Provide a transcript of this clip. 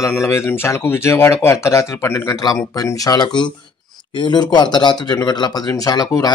45 నిమిషాలకు, విజయవాడకు అర్ధరాత్రి 12 గంటల 30 నిమిషాలకు, ఏలూరుకు అర్ధరాత్రి 2 గంటల 10 నిమిషాలకు,